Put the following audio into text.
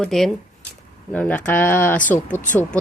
Din, no, nakasupot-supot.